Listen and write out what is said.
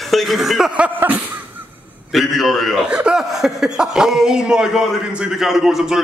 Baby Ariel. Oh my god, I didn't say the categories. I'm sorry.